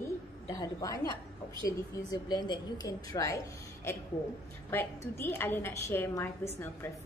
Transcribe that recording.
Dah ada banyak option diffuser blend that you can try at home. But today Alia nak share my personal preference.